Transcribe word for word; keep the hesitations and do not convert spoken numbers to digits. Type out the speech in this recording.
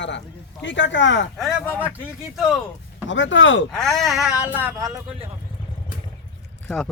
কি কাকা? আরে বাবা, ঠিকই তো। হবে তো? হ্যাঁ হ্যাঁ, আল্লাহ ভালো করলে হবে।